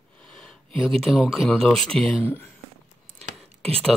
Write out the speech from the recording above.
Yo aquí tengo que el 2 tiene que está.